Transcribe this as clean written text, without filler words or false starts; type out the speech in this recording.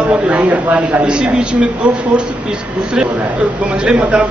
हो गया। इसी बीच में दो फोर्स दूसरे दो मंजिले मकान।